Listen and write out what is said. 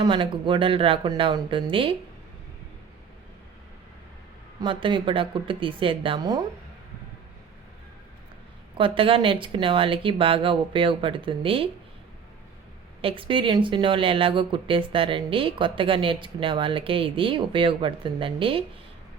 మనకు గోడలు రాకుండా ఉంటుంది. మొత్తం ఇప్పుడు ఆ కుట్టు తీసేద్దాము. కొత్తగా నేర్చుకునే వాళ్ళకి బాగా ఉపయోగపడుతుంది. ఎక్స్పీరియన్స్ ఉన్న వాళ్ళు ఎలాగో కుట్టేస్తారండి, కొత్తగా నేర్చుకునే వాళ్ళకే ఇది ఉపయోగపడుతుందండి.